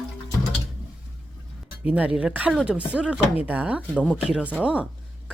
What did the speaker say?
미나리를 칼로 좀 쓸을 겁니다. 너무 길어서.